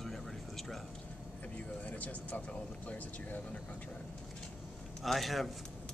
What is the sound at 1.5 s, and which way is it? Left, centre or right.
Speech, left.